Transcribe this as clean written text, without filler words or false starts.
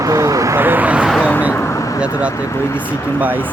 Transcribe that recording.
তো ঘরেও নাই, কোথাও নেই, এত রাতে কই গেছি কিংবা আইছি।